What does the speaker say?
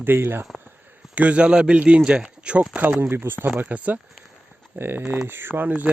Değil ha. Göz alabildiğince çok kalın bir buz tabakası. Şu an üzerinde.